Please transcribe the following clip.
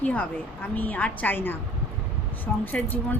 কী হবে, আমি আর চাই না সংসার জীবন।